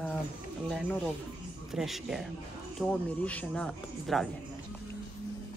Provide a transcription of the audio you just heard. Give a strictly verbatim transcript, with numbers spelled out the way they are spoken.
Lenorov Fresh Air. To miriše na zdravlje.